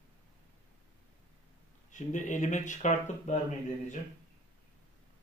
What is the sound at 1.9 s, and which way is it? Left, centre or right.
Speech, left.